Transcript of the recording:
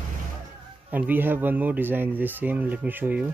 And we have one more design the same, let me show you.